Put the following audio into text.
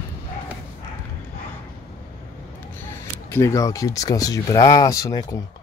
Que legal aqui o descanso de braço, né? Com